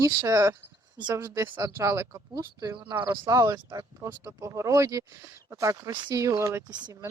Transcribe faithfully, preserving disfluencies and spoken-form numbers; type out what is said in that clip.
Раніше завжди саджали капусту, і вона росла ось так просто по городі, отак розсіювали ті сімена.